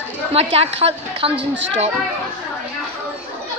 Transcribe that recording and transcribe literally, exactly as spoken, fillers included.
My dad comes and stops.